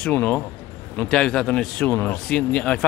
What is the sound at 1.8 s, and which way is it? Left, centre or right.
Speech, left.